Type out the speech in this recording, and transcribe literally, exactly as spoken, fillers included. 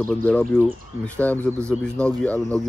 Będę robił. Myślałem, żeby zrobić nogi, ale nogi.